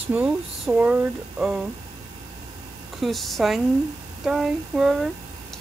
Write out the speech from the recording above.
Smooth sword of Kusanagi, whatever.